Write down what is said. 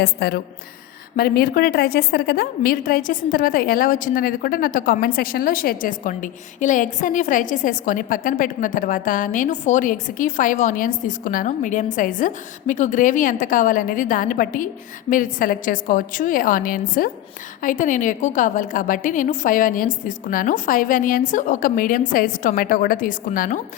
చేస్తారు. మరి మీరు కూడా ట్రై చేస్తారు కదా. మీరు ట్రై చేసిన తర్వాత ఎలా వచ్చిందనేది కూడా నాతో కామెంట్ సెక్షన్లో షేర్ చేసుకోండి. ఇలా ఎగ్స్ అన్ని ఫ్రై చేసేసుకొని పక్కన పెట్టుకున్న తర్వాత నేను 4 ఎగ్స్కి 5 ఆనియన్స్ తీసుకున్నాను, మీడియం సైజు. మీకు గ్రేవీ ఎంత కావాలనేది దాన్ని బట్టి మీరు సెలెక్ట్ చేసుకోవచ్చు ఆనియన్స్. అయితే నేను ఎక్కువ కావాలి కాబట్టి నేను 5 ఆనియన్స్ తీసుకున్నాను. 5 ఆనియన్స్, ఒక medium size tomato కూడా తీసుకున్నాను.